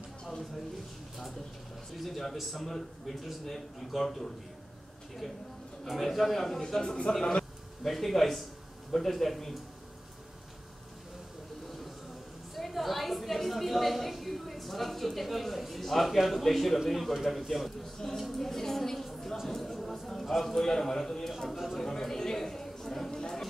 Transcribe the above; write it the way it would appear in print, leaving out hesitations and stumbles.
Reason जहाँ पे summer winters ने रिकॉर्ड तोड़ दिए, ठीक है। अमेरिका में आपने देखा कि melting ice, what does that mean? Sir, the ice that is being melted due to extreme heat temperatures. आपके यहाँ तो ग्लेशियर होते नहीं क्वेटा में, क्या मतलब? आप तो यार हमारा तो नहीं है।